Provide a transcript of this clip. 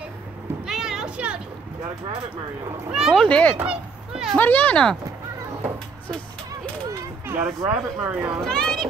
Mariana, I'll show you. You gotta grab it, Mariana. Hold it. Mariana. Sus. You gotta grab it, Mariana.